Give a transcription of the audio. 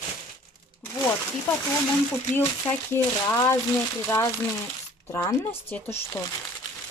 Вот, и потом он купил всякие разные-преразные странности. Это что?